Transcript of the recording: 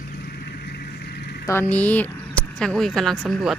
ตอนนี้ช่างอุ้ยกำลังสำรวจ